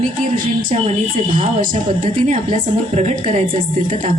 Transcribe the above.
वाल्मिकी ऋषींच्या मनीचे भाव अशा पद्धतीने आपल्यासमोर प्रगट करायचे असतील तर.